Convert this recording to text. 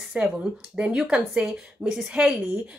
7, then you can say, Mrs. Haley,